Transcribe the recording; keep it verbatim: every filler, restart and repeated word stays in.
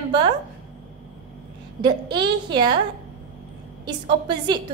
Remember, the A here is opposite to